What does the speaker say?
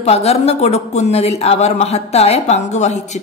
പകർന്നു കൊടുക്കുന്നതിൽ അവർ മഹത്തായ പങ്ക് വഹിച്ചിട്ടുണ്ട്.